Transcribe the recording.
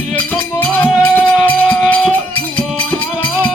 ఎల్లమ్మో.